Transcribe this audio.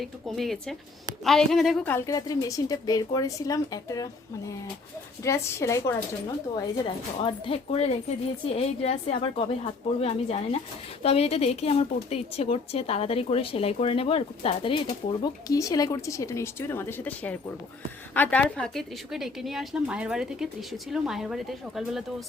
একটু কমে গেছে। আর এখানে দেখো কালকে রাত্রে মেশিনটা বের করেছিলাম একটা মানে ড্রেস সেলাই করার জন্য। তো এই যে দেখো অর্ধেক করে রেখে দিয়েছি। এই ড্রেসে আবার কবে হাত পড়বে আমি জানি না, তবে এটা দেখে আমার পড়তে ইচ্ছে করছে, তাড়াতাড়ি করে সেলাই করে নেবো আর খুব তাড়াতাড়ি এটা পরবো। কী সেলাই করছি সেটা নিশ্চয়ই তোমাদের সাথে শেয়ার করব। আর তার ফাঁকে ত্রিশুকে ডেকে নিয়ে আসলাম মায়ের বাড়ি থেকে। ত্রিশু ছিল মায়ের বাড়িতে, সকালবেলা তো।